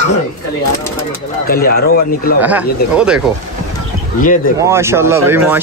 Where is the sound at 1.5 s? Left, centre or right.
Left.